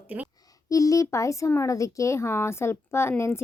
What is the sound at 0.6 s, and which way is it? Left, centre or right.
Speech, left.